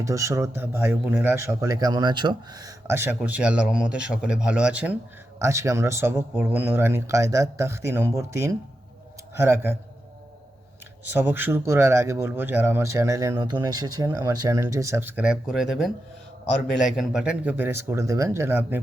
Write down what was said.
শ্রদ্ধা ভাই বোনেরা, সকলে কেমন আছো? আশা করছি আল্লাহর রহমতে সকলে ভালো আছেন। আজকে আমরা সবক পড়ব নুরানি কায়দা তাখতি নম্বর 3 হারাকাত। সবক শুরু করার আগে বলবো, যারা আমার চ্যানেলে নতুন এসেছেন আমার চ্যানেলটি সাবস্ক্রাইব করে দেবেন আর বেল আইকন বাটনকে প্রেস করে দেবেন, যেন আপনি।